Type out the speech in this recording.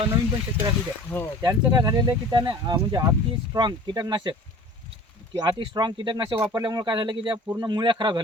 नवीन पण शेतकरी असू द्या, त्यांचं काय झालेलं आहे की त्याने म्हणजे अति स्ट्रॉंग कीटकनाशक वापरल्यामुळे काय झालं की त्या पूर्ण मुळ्या खराब झाल्या.